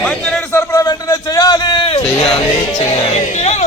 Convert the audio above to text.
మంచినీటి సరఫరా వెంటనే చేయాలి. చేయాలి, చేయాలి.